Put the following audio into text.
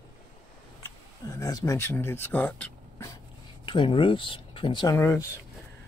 And as mentioned, it's got twin roofs, twin sunroofs.